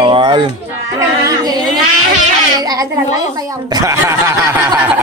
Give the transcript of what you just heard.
Cabal.